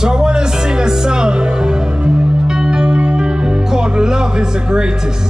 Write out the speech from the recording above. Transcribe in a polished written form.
So I want to sing a song called Love is the Greatest.